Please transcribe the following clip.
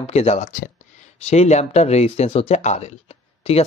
ল্যাম্পকে জ্বালাচ্ছেন, সেই ল্যাম্পটার রেজিস্ট্যান্স হচ্ছে RL, ঠিক আছে।